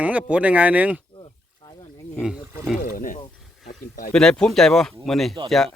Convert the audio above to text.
มันก็ปลดได้ง่ายหนึ่ง เออ เนี่ย หากินไป เป็นไง ภูมิใจบ่มื้อนี้ จะ